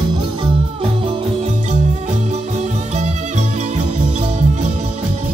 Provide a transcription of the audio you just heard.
(no speech)